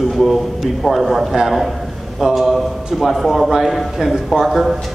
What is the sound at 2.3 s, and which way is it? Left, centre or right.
A man's voice, centre.